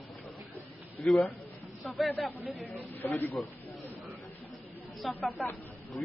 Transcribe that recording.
Tu dis quoi? Son père était à côté de lui. Ça veut dire quoi? Son papa.